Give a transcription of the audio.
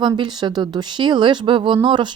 Вам більше до душі, лиш би воно.